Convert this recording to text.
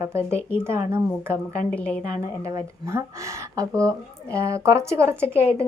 അപ്പോൾ ഇതാണ് മുഖം, കണ്ടില്ലേ? ഇതാണ് എന്റെ വല്യമ്മ. അപ്പോൾ കുറച്ച് കുറച്ചൊക്കെ ആയിട്ട്.